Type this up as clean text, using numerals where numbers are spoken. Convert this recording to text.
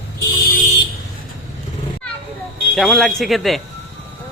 কেমন লাগছে খেতে?